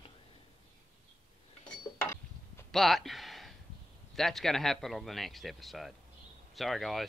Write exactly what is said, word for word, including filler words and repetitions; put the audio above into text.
But that's gonna happen on the next episode. Sorry guys.